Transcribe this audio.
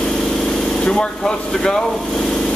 Two more coats to go.